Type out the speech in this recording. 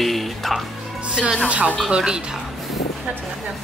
塔。生巧克力塔。